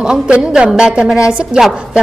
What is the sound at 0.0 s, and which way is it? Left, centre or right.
A woman's voice, centre.